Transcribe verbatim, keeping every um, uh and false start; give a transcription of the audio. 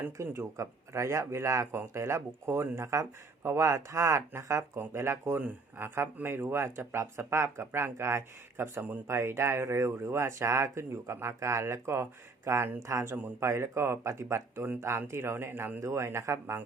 ขึ้นอยู่กับระยะเวลาของแต่ละบุคคลนะครับ เพราะว่าธาตุนะครับของแต่ละคนนะครับไม่รู้ว่าจะปรับสภาพกับร่างกายกับสมุนไพรได้เร็วหรือว่าช้าขึ้นอยู่กับอาการ และก็การทานสมุนไพรและก็ปฏิบัติตนตามที่เราแนะนำด้วยนะครับบาง